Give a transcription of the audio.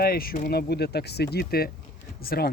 Що вона буде так сидіти зранку.